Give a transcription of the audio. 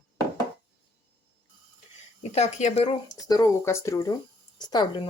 І так, я беру здорову кастрюлю, ставлю.